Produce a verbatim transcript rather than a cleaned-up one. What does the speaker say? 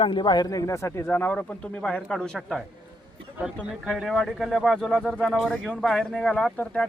चांगली बाहेर निघण्यासाठी जनावरं पण तुम्ही बाहेर काढू शकताय. तर तुम्ही खैरेवाडीकडल्या बाजूला जर जनावरं घेऊन बाहेर निघाला तर त्या.